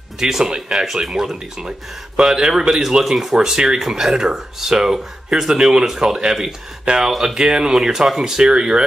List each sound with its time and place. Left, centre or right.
0.2 s speech: centre